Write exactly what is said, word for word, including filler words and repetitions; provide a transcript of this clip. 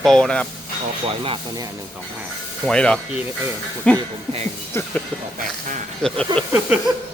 โปรนะครับ ออกบ่อยมากตัวเนี้ยหนึ่งสองห้า หวยเหรอ เมื่อกี้เออเมื่อกี้ผมแทงออกแปดห้า